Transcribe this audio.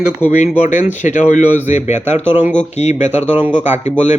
কিন্তু খুবই ইম্পর্টেন্ট, সেটা হইলো যে বেতার তরঙ্গ কি, বেতার তরঙ্গ কাকে বলে।